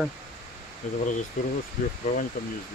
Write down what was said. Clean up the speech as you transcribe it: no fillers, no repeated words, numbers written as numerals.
Это в разы сторону, что вправо они там ездили.